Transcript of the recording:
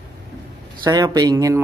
Saya pengen.